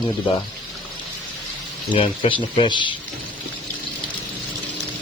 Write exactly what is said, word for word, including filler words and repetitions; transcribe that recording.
Nyo, di ba? Yan, fresh na fresh.